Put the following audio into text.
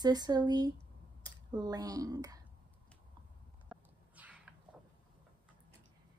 Cicely Lang.